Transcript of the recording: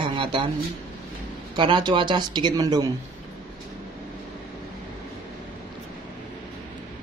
Kehangatan karena cuaca sedikit mendung.